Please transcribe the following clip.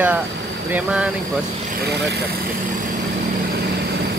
Ya, priye maning, Bos, urung rezeki.